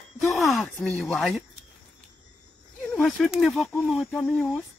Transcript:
Don't ask mi why. Yuh know I should never come out a mi house.